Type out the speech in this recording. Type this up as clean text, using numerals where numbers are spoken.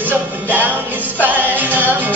Up and down his spine.